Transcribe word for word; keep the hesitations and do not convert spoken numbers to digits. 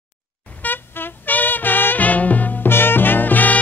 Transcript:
(no speech)